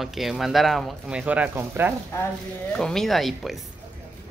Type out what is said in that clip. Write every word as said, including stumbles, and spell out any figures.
Que mandara mejor a comprar Así es. Comida y pues.